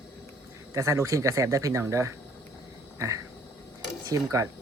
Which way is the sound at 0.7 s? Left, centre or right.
Right.